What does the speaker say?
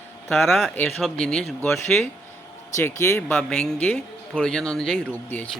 তারা এসব জিনিস ঘষে, চেকে বা ভেঙে প্রয়োজন অনুযায়ী রূপ দিয়েছিল।